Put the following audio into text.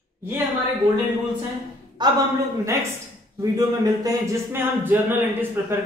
ये हमारे golden rules हैं। अब हम लोग नेक्स्ट वीडियो में मिलते हैं जिसमें हम journal entries prepare.